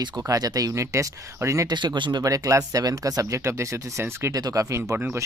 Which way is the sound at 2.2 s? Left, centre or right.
Right.